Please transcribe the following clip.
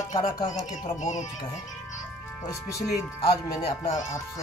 खाना खा खा के थोड़ा बोर हो चुका है, तो स्पेशली आज मैंने अपना आपसे।